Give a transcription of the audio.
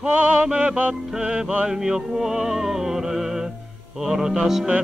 Come batteva il mio cuore, or t'aspetto.